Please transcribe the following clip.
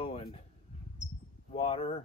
And water.